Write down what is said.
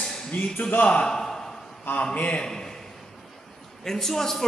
Be to God. Amen. And so as for